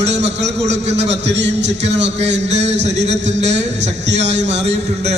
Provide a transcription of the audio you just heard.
ഇവിടെ മക്കൾക്ക് കൊടുക്കുന്ന പത്തിരിയും ചിക്കനുമൊക്കെ എന്റെ ശരീരത്തിന്റെ ശക്തിയായി മാറിയിട്ടുണ്ട്.